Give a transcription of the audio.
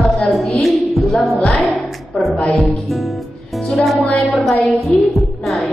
Mengerti, itulah mulai perbaiki. Sudah mulai perbaiki, nah.